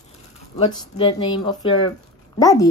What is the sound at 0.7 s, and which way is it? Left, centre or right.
Speech, centre.